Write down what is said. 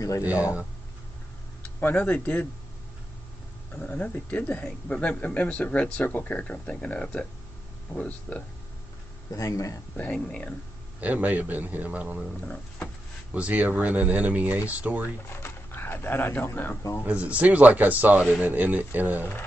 At all. Well, I know they did. I know they did the Hang, but maybe it's a Red Circle character I'm thinking of that was the Hangman. The Hangman. It may have been him. I don't know. Was he ever in an NMEA story? That I don't know. It seems like I saw it in a.